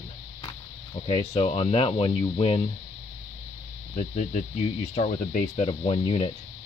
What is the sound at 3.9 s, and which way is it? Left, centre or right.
Speech, left.